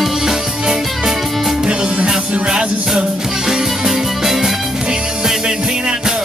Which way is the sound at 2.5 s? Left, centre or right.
Centre.